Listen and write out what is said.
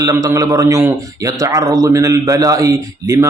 തങ്ങൾ പറഞ്ഞു, യതഅറളു മിനൽ ബലാഇ ലിമാ.